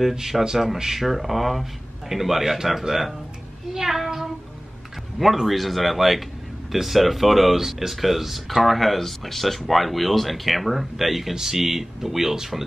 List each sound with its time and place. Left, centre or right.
0.1 s a man's voice: centre
3.7 s child singing: centre
5.2 s speech: centre